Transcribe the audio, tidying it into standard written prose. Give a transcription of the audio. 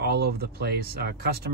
All over the place. Customer.